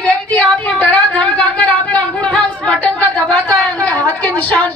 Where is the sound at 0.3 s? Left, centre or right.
Centre.